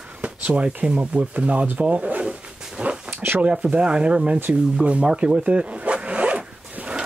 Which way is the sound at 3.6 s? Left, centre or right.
Centre.